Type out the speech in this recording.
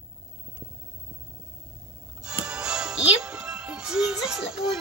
Yep. Jesus.